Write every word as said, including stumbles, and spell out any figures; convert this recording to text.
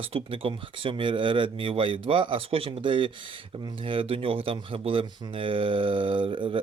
Наступником Xiaomi Redmi Wave два, а схожі моделі м, до нього там були е,